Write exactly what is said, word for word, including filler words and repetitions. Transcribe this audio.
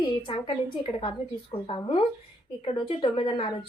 ఈ చంక నుంచి ఇక్కడ అర్థం తీసుకుంటాము. ఇక్కడ వచ్చి తొమ్మిదిన్నర.